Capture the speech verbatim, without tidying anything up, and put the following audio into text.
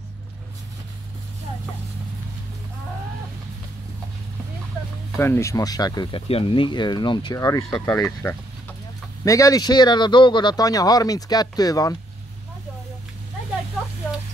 Fönn is mossák őket. Jön Nomcsi Arisztotelészre. Még el is éred a dolgodat, anya, harminckettő van. Nagyon jó. Legyen.